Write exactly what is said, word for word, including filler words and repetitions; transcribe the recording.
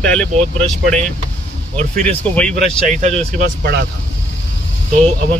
पहले बहुत ब्रश पड़े हैं और फिर इसको वही ब्रश चाहिए था जो इसके पास पड़ा था, तो अब हम।